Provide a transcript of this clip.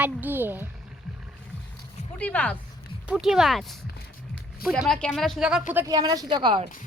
দিয়ে। পুঁটি মাছ। পুঁটি মাছ। ক্যামেরা ক্যামেরা সোজা কর, কোথায় ক্যামেরা সোজা কর।